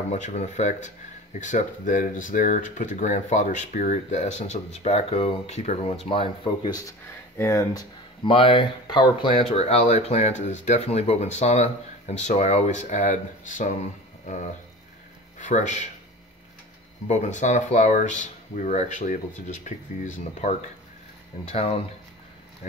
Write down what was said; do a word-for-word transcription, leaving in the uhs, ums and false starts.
Much of an effect, except that it is there to put the grandfather spirit, the essence of the tobacco, keep everyone's mind focused. And my power plant or ally plant is definitely Bobinsana, and so I always add some uh, fresh Bobinsana flowers. We were actually able to just pick these in the park in town.